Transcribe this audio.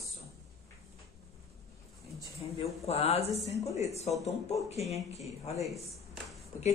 A gente rendeu quase 5 litros, faltou um pouquinho aqui, olha isso. Porque